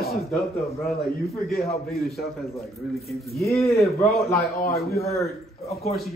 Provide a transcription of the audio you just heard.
That's just dope though, bro. Like, you forget how big the shop has like really came to. Yeah, bro. Like, all right, we heard, of course you